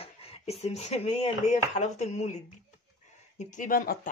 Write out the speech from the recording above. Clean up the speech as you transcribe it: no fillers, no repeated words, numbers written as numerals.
السمسميه اللي هي في حلاوة المولد. نبتدي بقى نقطع.